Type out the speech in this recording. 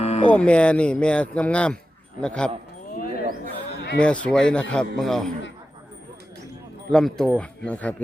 โอ้แม่นี่แม่งามๆนะครับ แม่สวยนะครับมึงเอา ลำโตนะครับ